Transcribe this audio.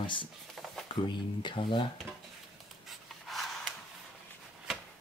Nice green colour.